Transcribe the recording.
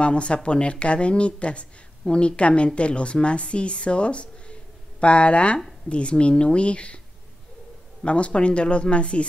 Vamos a poner cadenitas, únicamente los macizos para disminuir. Vamos poniendo los macizos.